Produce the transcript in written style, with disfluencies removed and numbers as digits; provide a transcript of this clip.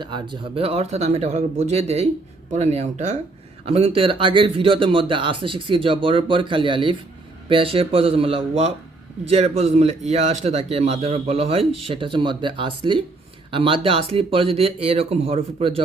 আরজি হবে। অর্থাৎ আমি এটা ভালো করে বুঝিয়ে দেই পরে নিয়মটা। আমরা কিন্তু এর আগের ভিডিওতে মধ্যে আসলে শিখছি, জবরের পর খালি আলিফ, পেশের পর জজমালা ওয়া, জের পর জজমালা ইয়া আসলে তাকে মাদ্দে হরফ বলা হয়, সেটা হচ্ছে মধ্যে আসলি। আর মাদ্দে আসলির পরে যদি এরকম হরফের পরে।